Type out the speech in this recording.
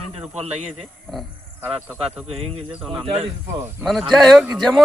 মিনিটের উপর লাগিয়েছে। হ্যাঁ। তারা থকাথকি হয়ে গেছে তখন আমাদের মানে যাই হোক, যেমন।